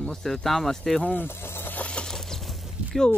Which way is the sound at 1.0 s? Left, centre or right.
Left.